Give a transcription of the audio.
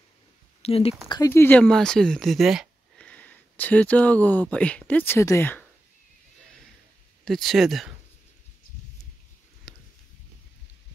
ཡང་འདི་ཁ་རྒྱུ་རྒྱ་མ་སོས་དེ་དེ། ཚོད་ཙོ་གོ་པ་ཨེ་དེ་ཚོད་དོ་ཡ། དེ་ཚོད་དོ།